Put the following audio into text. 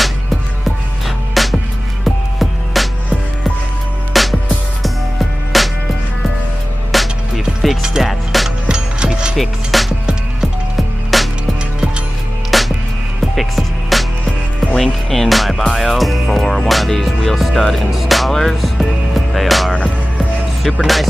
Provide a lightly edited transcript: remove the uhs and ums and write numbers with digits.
We fixed that. We fixed. Fixed. Link in my bio for one of these wheel stud installers. They are super nice.